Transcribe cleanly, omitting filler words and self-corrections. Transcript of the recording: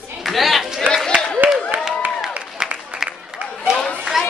Yeah.